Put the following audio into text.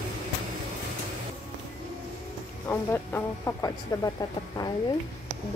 Olha o pacote da batata palha,